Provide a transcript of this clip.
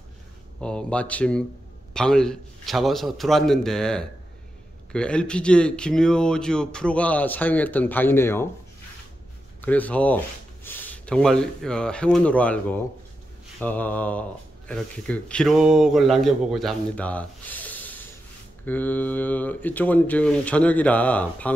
마침 방을 잡아서 들어왔는데 그 LPGA 김효주 프로가 사용했던 방이네요. 그래서 정말 행운으로 알고 이렇게 그 기록을 남겨보고자 합니다. 이쪽은 지금 저녁이라 방.